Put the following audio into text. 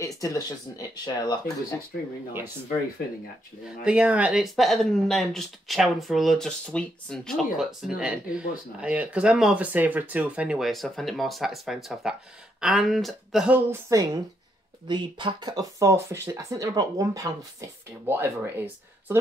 It's delicious, isn't it, Sherlock? It was extremely nice and very filling, actually. And it's better than just chowing through loads of sweets and chocolates. Oh, yeah. No, it was nice. Because I'm more of a savoury tooth anyway, so I find it more satisfying to have that. And the whole thing, the packet of 4 fish, I think they're about £1.50, whatever it is. So